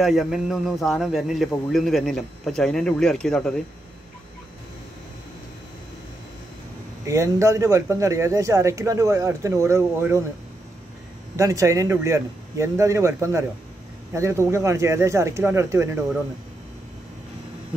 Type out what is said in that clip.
യമനിന്നൊന്നും സാധനം വരുന്നില്ല, ഇപ്പോൾ ഉള്ളിയൊന്നും വരുന്നില്ല. ഇപ്പോൾ ചൈനേന്റെ ഉള്ളി ഇറക്കിയതാട്ടത്. എന്താ അതിന്റെ വലിപ്പം എന്നറിയാം? ഏകദേശം അര കിലോന്റെ അടുത്തിന് ഓരോന്ന്. ഇതാണ് ചൈനേന്റെ ഉള്ളിയാണ്. എന്താ അതിന്റെ വലിപ്പം എന്നറിയോ? ഞാൻ അതിന്റെ തൂക്കം കാണിച്ചു, ഏകദേശം അര കിലോന്റെ അടുത്ത് വരുന്നുണ്ട് ഓരോന്ന്.